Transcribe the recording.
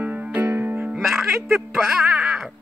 M'arrêtez pas.